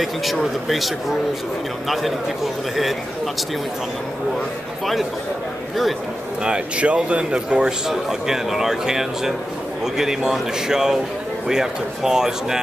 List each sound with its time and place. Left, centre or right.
0.0 s a man's voice: centre
6.4 s speech: centre